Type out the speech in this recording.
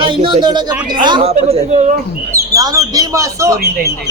ಇನ್ನೊಂದು ಹೇಳಕ್ಕೆ ಬರ್ತೀನಿ. ನಾನು ಡಿ ಬಾಸು.